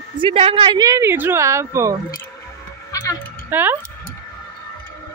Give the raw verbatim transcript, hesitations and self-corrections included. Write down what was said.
Zidanganyeni tu hapo. Ha?